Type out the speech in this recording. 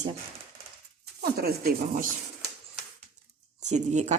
От роздивимось ці дві.